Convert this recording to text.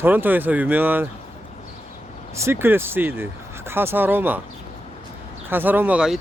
토론토에서 유명한 시크릿 시드 카사로마가 이